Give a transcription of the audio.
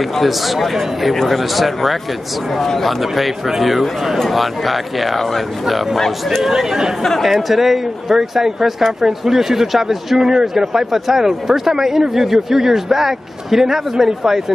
Think we're going to set records on the pay-per-view on Pacquiao and Mosley. And today, very exciting press conference. Julio Cesar Chavez Jr. is going to fight for a title. First time I interviewed you a few years back, he didn't have as many fights.